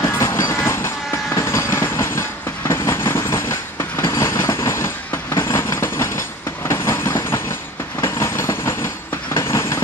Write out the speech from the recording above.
(no speech)